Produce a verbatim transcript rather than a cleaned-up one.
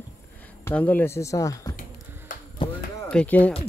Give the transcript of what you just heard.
Dándoles esa pequeña.